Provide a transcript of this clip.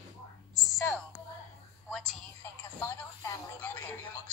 So, what do you think of final family member?